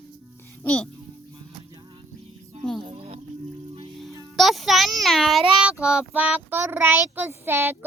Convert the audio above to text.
นี่ นี่ ก็สันน่ารัก ขอฝากกดไลค์ กดแชร์ ก